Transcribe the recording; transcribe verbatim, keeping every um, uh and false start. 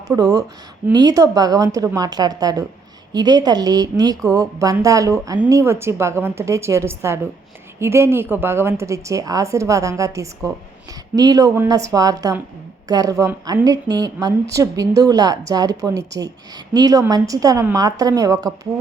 అప్పుడు నీతో భగవంతుడు మాట్లాడతాడు. ఇదే తల్లి, నీకు బంధాలు అన్నీ వచ్చి భగవంతుడే చేరుస్తాడు. ఇదే నీకు భగవంతుడిచ్చే ఆశీర్వాదంగా తీసుకో. నీలో ఉన్న స్వార్థం, గర్వం అన్నిటినీ మంచు బిందువులా జారిపోనిచ్చేయి. నీలో మంచితనం మాత్రమే ఒక.